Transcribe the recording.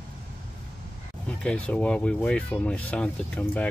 Okay, so while we wait for my son to come back